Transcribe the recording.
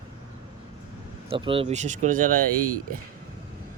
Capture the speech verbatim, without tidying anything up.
তারপরে বিশেষ করে যারা এই।